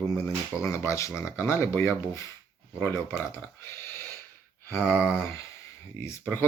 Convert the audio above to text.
Ви мене ніколи не бачили на каналі, бо я був в ролі оператора. І з приходом